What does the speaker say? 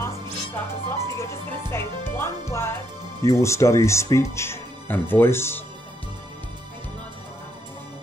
Ask you to start us off, so you're just going to say one word. You will study speech and voice.